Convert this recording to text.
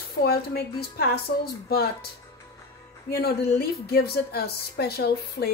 Foil to make these passels, but you know, the leaf gives it a special flavor.